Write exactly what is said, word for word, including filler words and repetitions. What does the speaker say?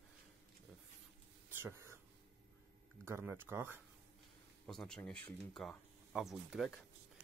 W trzech garneczkach. Oznaczenie silnika A W Y.